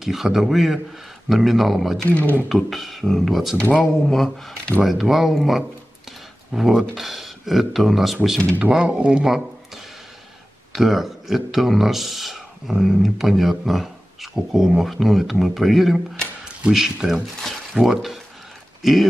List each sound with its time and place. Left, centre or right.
0.0 s speech: centre
2.0 s speech: left
2.5 s speech: centre
8.5 s speech: centre
10.7 s speech: centre